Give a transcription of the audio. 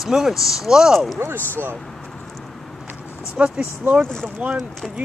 It's moving slow. Really slow. This must be slower than the one that you.